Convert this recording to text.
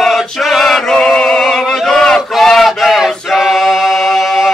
Вечором доходився.